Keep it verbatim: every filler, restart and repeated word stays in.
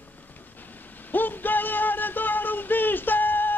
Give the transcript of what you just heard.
Un galeone d'oro, un vista!